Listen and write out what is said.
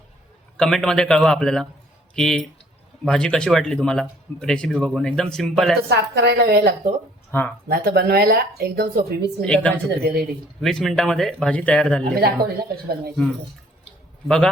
कमेंटमध्ये कळवा आपल्याला की भाजी कशी वाटली तुम्हाला रेसिपी बघून. एकदम सिम्पल आहे. फक्त साफ करायला वेळ लागतो, नाही तर बनवायला एकदम सोपी. 20 मिनिटात भाजी एकदम सोपी. जाते रेडी. 20 मिनिटामध्ये भाजी तयार झालेली आहे. आम्ही दाखवली ना कशी बनवायची. बघा.